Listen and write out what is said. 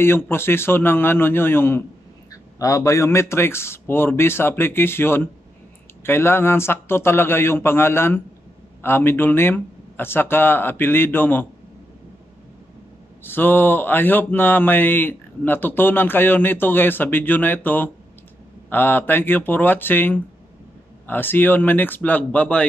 Yung proseso ng ano nyo, yung biometrics for visa application, kailangan sakto talaga yung pangalan, middle name, at saka apelyido mo. So, I hope na may natutunan kayo nito guys sa video na ito. Thank you for watching. See you on my next vlog. Bye-bye.